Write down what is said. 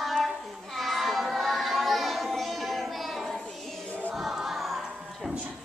How wonderful you are.